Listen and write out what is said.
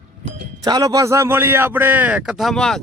ચાલો પાછા મળીએ આપણે કથામાં.